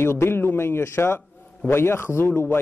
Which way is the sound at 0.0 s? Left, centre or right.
Left.